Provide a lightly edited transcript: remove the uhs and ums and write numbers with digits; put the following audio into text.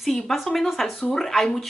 Sí, más o menos al sur hay muchísimo.